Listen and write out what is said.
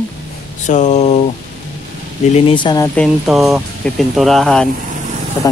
So lilinisan natin to, pipinturahan.